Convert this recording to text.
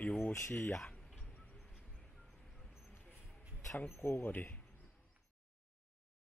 요시야 창고거리.